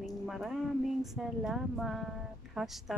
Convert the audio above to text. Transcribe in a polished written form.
Maraming salamat. Hashtag.